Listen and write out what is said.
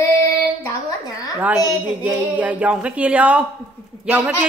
Rồi về dồn cái kia vô. Dồn cái kia.